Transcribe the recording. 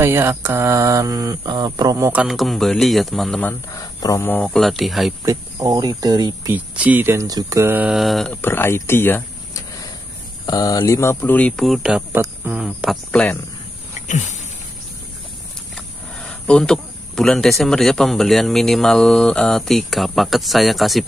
Saya akan promokan kembali ya teman-teman, promo keladi hybrid ori dari biji dan juga ber-ID ya. 50.000 dapat 4 plant. Untuk bulan Desember ya, pembelian minimal 3 paket saya kasih.